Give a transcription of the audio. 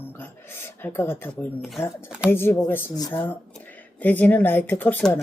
뭔가 할 것 같아 보입니다. 자, 돼지 보겠습니다. 돼지는 Knight Cups가.